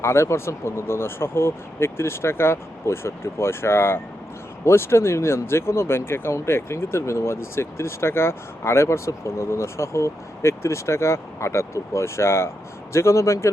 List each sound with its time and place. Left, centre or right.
0.0 s speech: left